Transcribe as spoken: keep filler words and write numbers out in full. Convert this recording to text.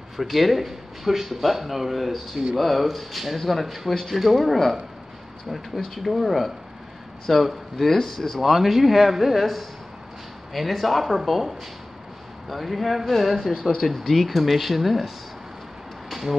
Forget it, push the button over that it's too low, and it's gonna twist your door up. It's gonna twist your door up. So this, as long as you have this, and it's operable, as long as you have this, you're supposed to decommission this. And